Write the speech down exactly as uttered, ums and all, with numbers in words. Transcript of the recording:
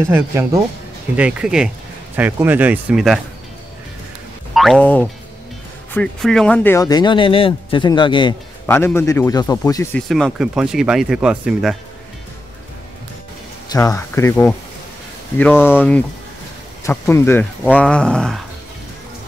사육장도 굉장히 크게 잘 꾸며져 있습니다. 어우, 훌, 훌륭한데요. 내년에는 제 생각에 많은 분들이 오셔서 보실 수 있을 만큼 번식이 많이 될 것 같습니다. 자, 그리고 이런 작품들, 와.